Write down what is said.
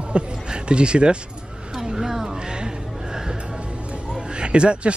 Did you see this? I know. Is that just